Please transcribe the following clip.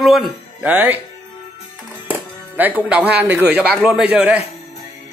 Luôn. Đấy. Đấy, cũng đóng hàng để gửi cho bác luôn bây giờ đây.